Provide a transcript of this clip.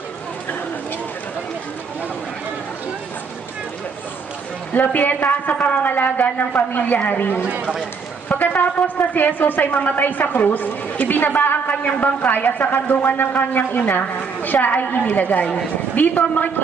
La Pieta sa pangangalaga ng pamilya Harin. Pagkatapos na si Jesus ay mamatay sa krus, ibinaba ang kanyang bangkay at sa kandungan ng kanyang ina, siya ay inilagay. Dito makikita